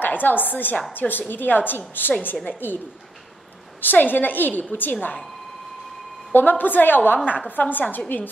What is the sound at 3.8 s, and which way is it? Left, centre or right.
A woman's voice, left.